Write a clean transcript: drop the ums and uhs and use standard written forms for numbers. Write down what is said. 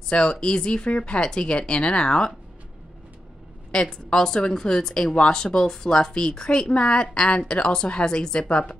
So easy for your pet to get in and out. It also includes a washable fluffy crate mat, and it also has a zip-up